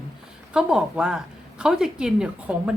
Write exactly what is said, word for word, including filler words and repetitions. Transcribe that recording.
เขาบอกว่าเขาจะกินเนี่ยของมัน